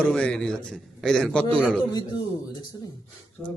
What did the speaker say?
রুমে নিয়ে যাচ্ছে। এই দেখেন কতগুলো লোক। দেখছো?